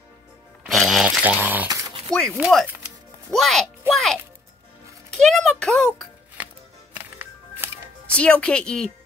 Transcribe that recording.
Wait, what? What? What? Get him a Coke. C-O-K-E.